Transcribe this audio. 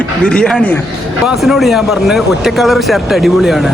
ബിരിയാണിയാ. അബ്ബാസിനോട് ഞാൻ പറഞ്ഞ് ഒറ്റ കളർ ഷർട്ട് അടിപൊളിയാണ്.